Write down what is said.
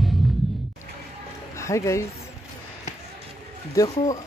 Hi guys, देखो।